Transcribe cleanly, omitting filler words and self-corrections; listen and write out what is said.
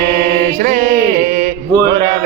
Shri गुरवे.